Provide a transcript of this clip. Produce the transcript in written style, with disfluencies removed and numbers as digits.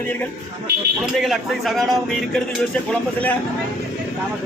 குழந்தைகள் அக்ஷய் சகானா அவங்க இருக்கிறது யோசிச்ச கொலம்பஸ்ல.